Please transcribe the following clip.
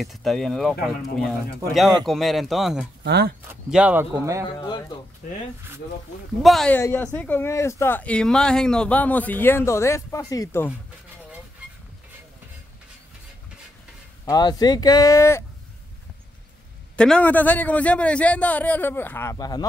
Este está bien loco el cuñado. Ya va a comer entonces. ¿Ah? Ya va a comer. ¿Sí? Vaya, y así con esta imagen nos vamos siguiendo despacito. Así que tenemos esta serie como siempre diciendo, arriba, ah, paja, no.